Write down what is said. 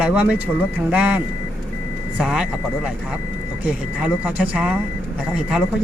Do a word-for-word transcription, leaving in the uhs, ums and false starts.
ว่าไม่ชนรถทางด้าน ซ้ายเอาปล่อยรถไหลครับโอเค เห็นท้ายรถเขาช้าๆนะครับเห็นท้ายรถเขา